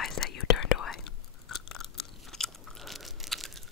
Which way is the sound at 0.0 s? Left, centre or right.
Left.